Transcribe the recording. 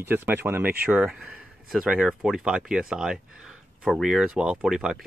You just much want to make sure, it says right here 45 PSI for rear as well, 45